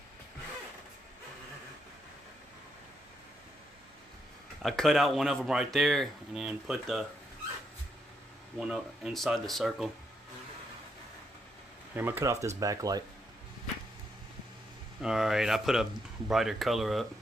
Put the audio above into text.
I cut out one of them right there and then put the one up inside the circle. Here, I'm gonna cut off this backlight. All right, I put a brighter color up.